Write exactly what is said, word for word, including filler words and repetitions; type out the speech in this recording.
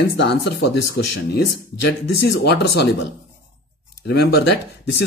Hence the answer for this question is Z. This is water soluble. Remember that this is.